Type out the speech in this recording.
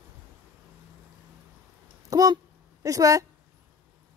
Come on, this way.